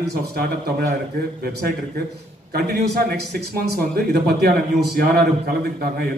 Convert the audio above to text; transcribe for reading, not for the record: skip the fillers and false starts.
Of start up தமிழா இருக்கு, website இருக்கு. கண்டினியூஸா நெக்ஸ்ட் 6 மந்த்ஸ் வந்து இதை பத்தியான நியூஸ், யார் யார் கலந்துக்கிட்டாங்க.